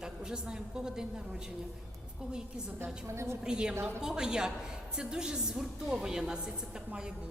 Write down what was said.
Так, уже знаємо, в кого день народження, в кого які задачі, в кого приємно, в кого як. Це дуже згуртовує нас, і це так має бути.